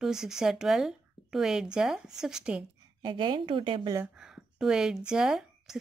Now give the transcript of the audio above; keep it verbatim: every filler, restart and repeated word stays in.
Two six are twelve, two eight are sixteen. Again two table, two eight are.